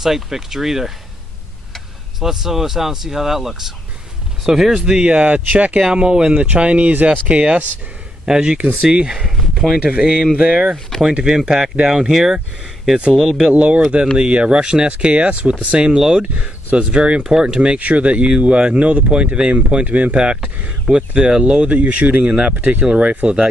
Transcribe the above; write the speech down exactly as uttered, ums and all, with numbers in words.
Sight picture either. So let's go down and see how that looks. So here's the uh, Czech ammo in the Chinese S K S. As you can see, point of aim there, point of impact down here. It's a little bit lower than the uh, Russian S K S with the same load, so it's very important to make sure that you uh, know the point of aim and point of impact with the load that you're shooting in that particular rifle at that